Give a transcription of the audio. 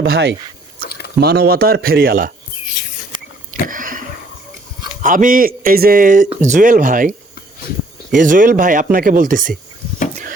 ভাই মানবতার ফেরিওয়ালা। আমি এই যে জুয়েল ভাই, এই জুয়েল ভাই আপনাকে বলতেছি।